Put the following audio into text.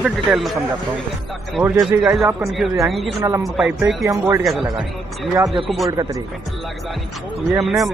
Detail में समझाता हूँ। और जैसे गाइस आप कंफ्यूज हो जाएंगे कि इतना लंबा पाइप है कि हम बोल्ट कैसे लगाएं। ये आप देखो बोल्ट का तरीका, ये हमने।